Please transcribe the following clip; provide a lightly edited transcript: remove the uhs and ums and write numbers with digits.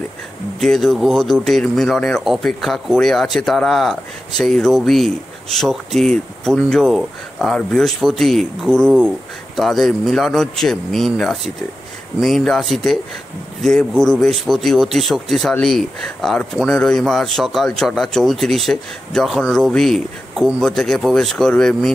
যে গ্রহ দুটির মিলনের অপেক্ষা করে আছে তারা, সেই রবি শক্তি পুঞ্জ আর বৃহস্পতি গুরু, তাদের মিলন হচ্ছে মীন রাশিতে। মীন রাশিতে দেবগুরু বৃহস্পতি অতি শক্তিশালী। আর 15ই মার্চ সকাল 6:34-এ যখন রবি কুম্ভ থেকে প্রবেশ করবে মীন।